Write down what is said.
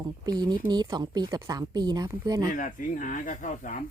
2 ปีนิดๆ2 ปีกับ3 ปีนะเพื่อนๆนะ นี่แหละสิงหาก็เข้า3